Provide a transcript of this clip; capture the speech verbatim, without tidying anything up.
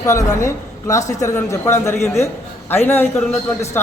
కానీ class teacher కానీ చెప్పడం జరిగింది. అయినా ఇక్కడ ఉన్నటువంటి స్టాఫ్.